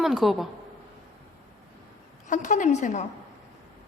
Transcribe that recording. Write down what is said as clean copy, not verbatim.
한번 그어봐. 환타 냄새나.